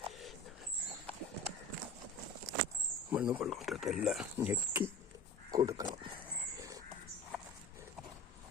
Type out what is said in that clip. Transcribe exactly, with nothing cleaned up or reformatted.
മണ്ണ് വെള്ളമിട്ടിട്ടെല്ലാം ഞെക്കി കൊടുക്കണം.